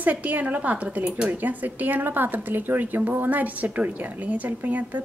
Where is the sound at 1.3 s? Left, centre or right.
Right.